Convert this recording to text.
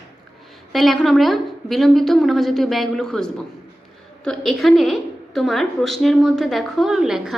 তাহলে এখন আমরা বিলম্বিত মুনাফা জাতীয় ব্যয়গুলো খুঁজব। তো এখানে তোমার প্রশ্নের মধ্যে দেখো লেখা।